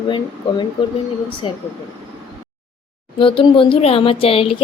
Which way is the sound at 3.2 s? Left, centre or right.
Centre.